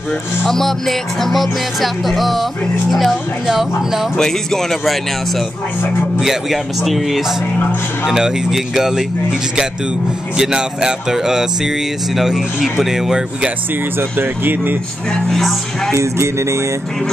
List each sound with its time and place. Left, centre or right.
0.5 s music: centre
4.2 s speech: centre
6.2 s music: centre
8.0 s speech: centre
10.3 s speech: centre
13.9 s speech: right
15.2 s speech: centre
15.9 s speech: right